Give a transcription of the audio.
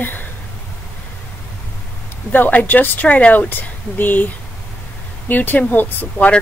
Though I just tried out the new Tim Holtz water.